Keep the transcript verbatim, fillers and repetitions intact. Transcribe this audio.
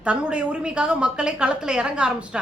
தன்னுடைய உரிமைக்காக மக்களை களத்துல இறங்க ஆரம்பிச்சிட்டாங்க.